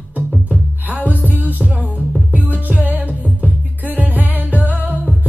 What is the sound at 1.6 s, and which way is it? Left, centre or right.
Music, right.